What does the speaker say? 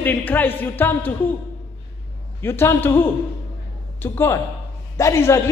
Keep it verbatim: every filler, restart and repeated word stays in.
In Christ, you turn to who? You turn to who? To God. That is a